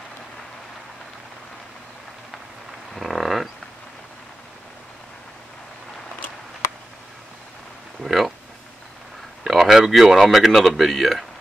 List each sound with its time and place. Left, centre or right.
2.9 s a sound: centre
8.0 s speech: centre
9.4 s speech: centre